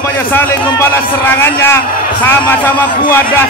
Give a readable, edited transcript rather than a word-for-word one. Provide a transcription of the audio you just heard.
Saling membalas serangannya, sama-sama kuat.